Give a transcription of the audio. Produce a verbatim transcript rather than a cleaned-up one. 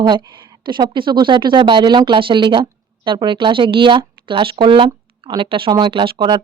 হয়। তো সব কিছু গুছাই টুছাই বাইরে এলাম ক্লাসের লিগা। তারপরে ক্লাসে গিয়া ক্লাস করলাম, অনেকটা সময় ক্লাস করার।